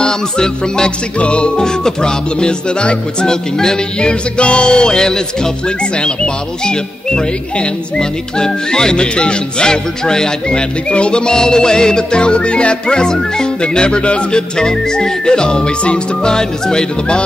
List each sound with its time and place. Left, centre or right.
0.0 s music: centre
1.6 s music: centre